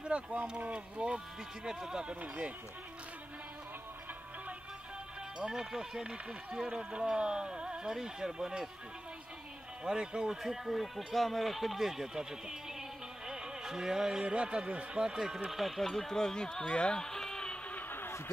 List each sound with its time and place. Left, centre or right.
0.0 s speech: right
5.5 s speech: centre
9.8 s speech: centre
13.3 s music: centre
14.2 s speech: right; by 17.6 s centre
17.6 s a sound: left